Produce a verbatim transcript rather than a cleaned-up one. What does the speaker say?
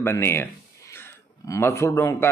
बने हैं। मसूड़ों का।